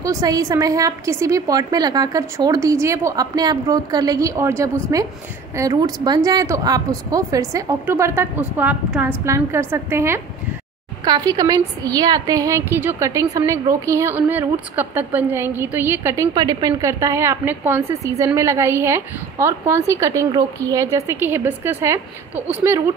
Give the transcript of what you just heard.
बिल्कुल सही समय है, आप किसी भी पॉट में लगाकर छोड़ दीजिए, वो अपने आप ग्रोथ कर लेगी और जब उसमें रूट्स बन जाएं तो आप उसको फिर से अक्टूबर तक उसको आप ट्रांसप्लांट कर सकते हैं। काफ़ी कमेंट्स ये आते हैं कि जो कटिंग्स हमने ग्रो की हैं उनमें रूट्स कब तक बन जाएंगी, तो ये कटिंग पर डिपेंड करता है आपने कौन से सीज़न में लगाई है और कौन सी कटिंग ग्रो की है। जैसे कि हिबिस्कस है तो उसमें रूट